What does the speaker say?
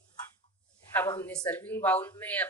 अब हमने serving bowl में।